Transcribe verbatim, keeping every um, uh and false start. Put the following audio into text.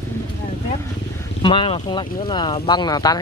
Mai mà không lạnh nữa là băng là tan.